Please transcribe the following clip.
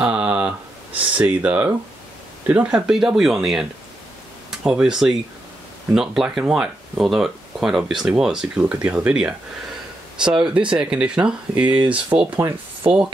BWRC, though, did not have BW on the end. Obviously not black and white, although it quite obviously was if you look at the other video. So this air conditioner is 4.4